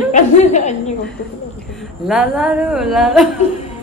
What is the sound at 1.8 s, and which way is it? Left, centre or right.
A woman's voice, centre.